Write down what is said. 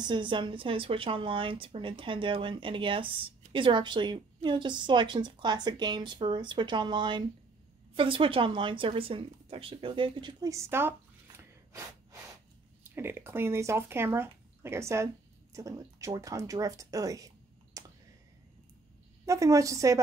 This is Nintendo Switch Online, Super Nintendo, and NES. These are actually, you know, just selections of classic games for Switch Online, for the Switch Online service, and it's actually really good. Could you please stop? I need to clean these off camera, like I said, dealing with Joy-Con drift. Ugh. Nothing much to say about